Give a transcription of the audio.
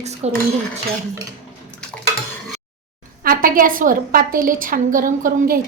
Mix करून घ्यायची आहे. आता गॅसवर पातेले छान गरम करून घ्यायचे.